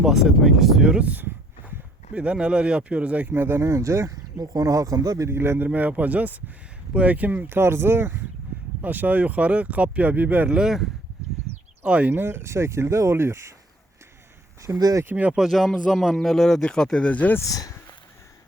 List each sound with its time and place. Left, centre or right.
0.0 s speech: centre; by 10.5 s right
10.5 s speech: centre
11.8 s speech: centre; by 13.5 s right
14.8 s speech: right
15.1 s speech: centre
15.4 s speech: centre
17.5 s speech: left